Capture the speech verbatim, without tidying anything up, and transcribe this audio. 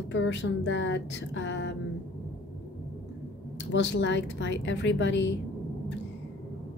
Person that um, was liked by everybody.